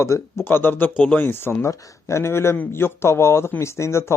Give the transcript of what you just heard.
Bu kadar da kolay insanlar. Yani öyle yok tavaladık mı isteyin de.